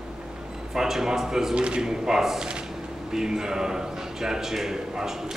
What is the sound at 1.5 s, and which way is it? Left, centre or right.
Speech, right.